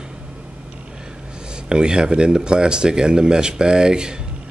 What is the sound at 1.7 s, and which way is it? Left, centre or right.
Speech, right.